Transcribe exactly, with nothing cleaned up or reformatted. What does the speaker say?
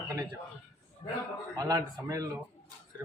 చెప్పని చెప్పు. అలాంటి సమయంలో శ్రీ.